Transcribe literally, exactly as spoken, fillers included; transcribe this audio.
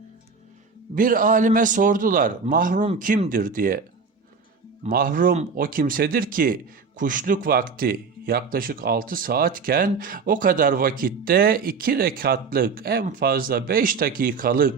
Bir alime sordular mahrum kimdir diye. Mahrum o kimsedir ki kuşluk vakti yaklaşık altı saatken o kadar vakitte iki rekatlık en fazla beş dakikalık.